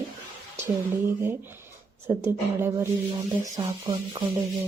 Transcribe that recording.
ಚಳಿ ಇದೆ. ಸದ್ಯಕ್ಕೆ ಮಳೆ ಬರಲಿಲ್ಲ ಅಂದರೆ ಸಾಕು ಅಂದ್ಕೊಂಡಿದ್ದೀನಿ.